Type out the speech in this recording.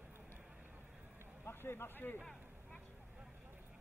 Marchez, marchez.